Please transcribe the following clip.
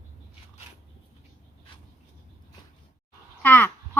ค่ะ